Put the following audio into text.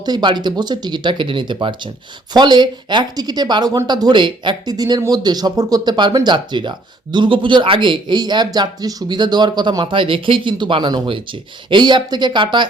বাড়িতে বসে টিকিটটা কেটে নিতে পারছেন। ফলে এক টিকিটে 12 ঘন্টা ধরে একটি দিনের মধ্যে সফর করতে পারবেন যাত্রীরা। দুর্গাপুজোর আগে এই অ্যাপ যাত্রীর সুবিধা দেওয়ার কথা মাথায় রেখেই কিন্তু বানানো হয়েছে। এই অ্যাপ থেকে কাটা।